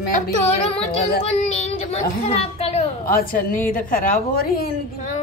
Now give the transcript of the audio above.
मैं भी अब तोड़ो मत उनको, नींद मत खराब करो। अच्छा, नींद खराब हो रही है इनकी।